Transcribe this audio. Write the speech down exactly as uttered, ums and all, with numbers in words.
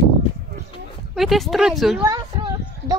Uite struțul.